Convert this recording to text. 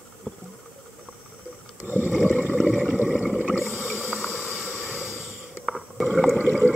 (no speech)